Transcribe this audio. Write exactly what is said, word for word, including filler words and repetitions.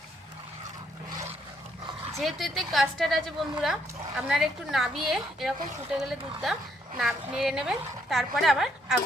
যেহেতু এতে কাস্টার্ড আছে বন্ধুরা, আপনারা একটু নাবিয়ে এরকম ফুটে গেলে দুধটা না নেড়ে নেবেন, তারপরে আবার।